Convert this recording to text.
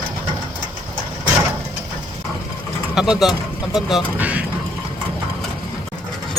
한 번 더, 한 번 더.